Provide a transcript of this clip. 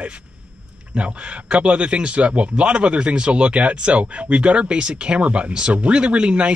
Now, a couple other things, a lot of other things to look at. So we've got our basic camera buttons. So really, really nice.